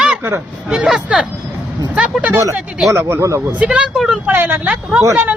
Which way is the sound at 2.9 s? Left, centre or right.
Right.